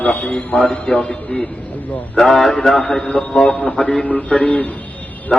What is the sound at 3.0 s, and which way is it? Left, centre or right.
A man's voice, left.